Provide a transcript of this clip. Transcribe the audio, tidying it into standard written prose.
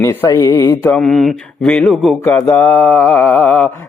సైతం వెలుగు కదా.